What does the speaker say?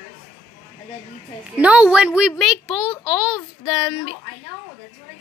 And then you test yours. No, when we make both all of them. No, I know. That's what I